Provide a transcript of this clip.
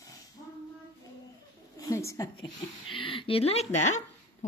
It's okay. You like that?